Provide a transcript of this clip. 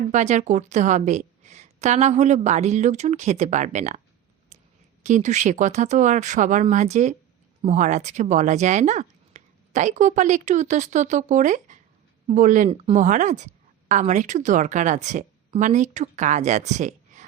বাজার করতে হবে, তা না হলে বাড়ির লোকজন খেতে পারবে না। কিন্তু সে কথা তো আর সবার মাঝে মহারাজকে বলা যায় না। তাই গোপাল একটু ইতস্তত করে বললেন, মহারাজ, আমার একটু দরকার আছে, মানে একটু কাজ আছে।